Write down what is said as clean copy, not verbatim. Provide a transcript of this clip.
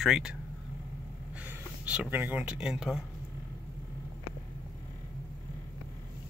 Straight. So we're going to go into INPA.